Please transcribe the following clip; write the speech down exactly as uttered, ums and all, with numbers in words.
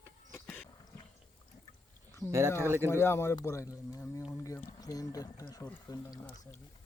এরা থাকলে কিন্তু আমার বড়াইলাম আমি এখন গিয়ে প্যান্ট একটা শর্ট প্যান্ট আছে।